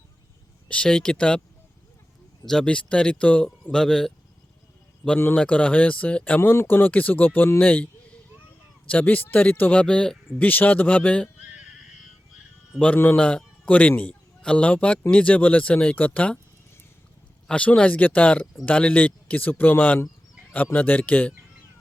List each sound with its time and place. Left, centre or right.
0.7 s speech: centre
2.5 s speech: centre
5.4 s speech: centre
6.4 s speech: left
8.9 s speech: left
9.8 s speech: centre
13.1 s a man's voice: centre
17.5 s speech: centre